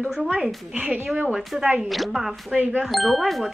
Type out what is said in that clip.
都是外籍，因为我自带语言 buff，所以跟很多外国。